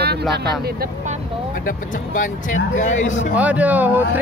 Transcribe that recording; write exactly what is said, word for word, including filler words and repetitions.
Di belakang. Di depan dong. Ada pecah bancet, guys. Aduh.